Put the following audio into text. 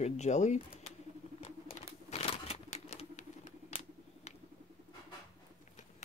Jelly.